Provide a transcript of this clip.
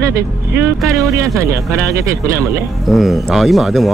だって中華料理屋さんには唐揚げ定食ないもんね。うん。あ、今でも。